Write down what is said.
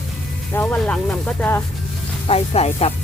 แล้ววันหลังแหม่มก็จะ ไปใส่กับ